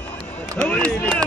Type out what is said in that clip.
Аплодисменты!